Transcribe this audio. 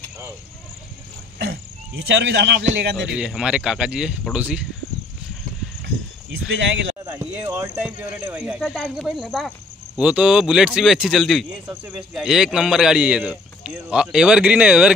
ह्याच्यावर भी जाना आपल्याला एखाद्या. और ये हमारे काका जी है, पड़ोसी. इस पे जाएंगे लद्दाख. ये all time favourite है भाई गाड़ी. वो तो बुलेट से भी अच्छी चलती हुई. ये सबसे बेस्ट गाड़ी. एक नंबर गाड़ी है ये तो, एवरग्रीन है, एवर.